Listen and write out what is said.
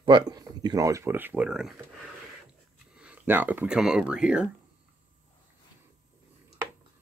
But you can always put a splitter in. Now, if we come over here,